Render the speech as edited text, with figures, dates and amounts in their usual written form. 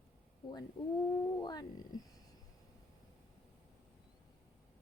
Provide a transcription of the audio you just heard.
อ้วนอ้วน